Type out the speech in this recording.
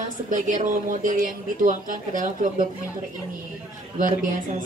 Sebagai role model yang dituangkan ke dalam film dokumenter ini. Luar biasa.